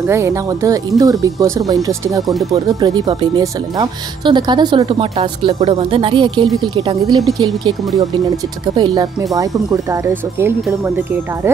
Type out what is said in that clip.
ஏன்னா வந்து இந்த ஒரு பிக் பாஸ் ரொம்ப இன்ட்ரெஸ்டிங்காக கொண்டு போகிறது பிரதீப் அப்படின்னே சொல்லலாம். ஸோ அந்த கதை சொல்லட்டுமா டாஸ்கில் கூட வந்து நிறைய கேள்விகள் கேட்டாங்க. இதில் எப்படி கேள்வி கேட்க முடியும் அப்படின்னு நினச்சிட்டு இருக்கப்ப எல்லாருக்குமே வாய்ப்பும் கொடுத்தாரு. ஸோ கேள்விகளும் வந்து கேட்டார்.